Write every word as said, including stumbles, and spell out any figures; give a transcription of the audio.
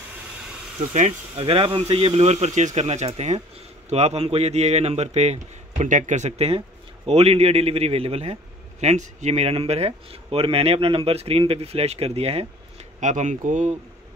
तो फ्रेंड्स, अगर आप हमसे ये ब्लोअर परचेज़ करना चाहते हैं तो आप हमको ये दिए गए नंबर पे कांटेक्ट कर सकते हैं। All India delivery available है। फ्रेंड्स, ये मेरा नंबर है और मैंने अपना नंबर स्क्रीन पे भी फ्लैश कर दिया है। आप हमको।